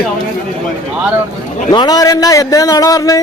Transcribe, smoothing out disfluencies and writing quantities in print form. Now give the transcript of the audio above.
നോണ പറയണ്ട. എന്താ നോണ പറഞ്ഞേ?